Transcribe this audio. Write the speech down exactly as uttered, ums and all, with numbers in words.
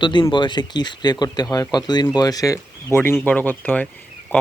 কতদিন বয়সে কী স্প্রে করতে হয়, কতদিন বয়সে বোর্ডিং বড় করতে হয়।